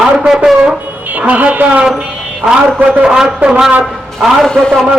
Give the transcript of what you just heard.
আর কত হাহাকার, আর কত আর্তনাদ, আর কত আমার।